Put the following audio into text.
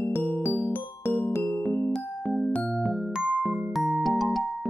(no speech)